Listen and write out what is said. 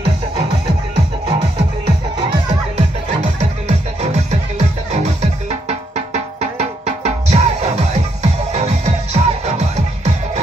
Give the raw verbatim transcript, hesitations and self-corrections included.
(no speech)